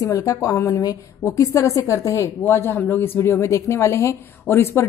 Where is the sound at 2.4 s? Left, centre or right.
Left.